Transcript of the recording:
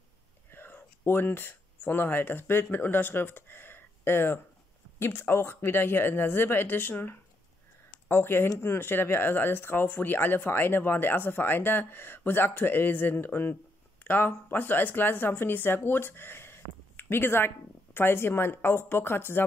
Und vorne halt das Bild mit Unterschrift. Gibt's auch wieder hier in der Silber Edition. Auch hier hinten steht da wieder also alles drauf, wo die alle Vereine waren. Der erste Verein da, wo sie aktuell sind. Und ja, was sie alles geleistet haben, finde ich sehr gut. Wie gesagt, falls jemand auch Bock hat, zusammen